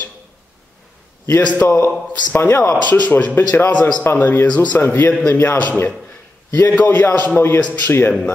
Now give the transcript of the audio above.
Jest to wspaniała przyszłość być razem z Panem Jezusem w jednym jarzmie. Jego jarzmo jest przyjemne.